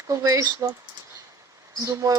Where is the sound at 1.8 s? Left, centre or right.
Right.